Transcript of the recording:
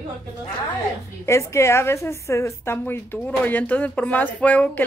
Es que a veces está muy duro y entonces por más fuego que